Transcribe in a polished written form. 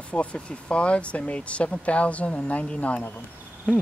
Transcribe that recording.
455s, they made 7,099 of them.